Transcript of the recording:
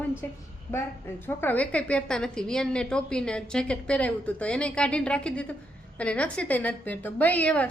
છે બહાર અને છોકરાઓ એકેય પહેરતા નથી. વિયાનને ટોપીને જેકેટ પહેરાવ્યું હતું તો એને કાઢીને રાખી દીધું અને નક્ષિતે નથી પહેરતો. બે એવા.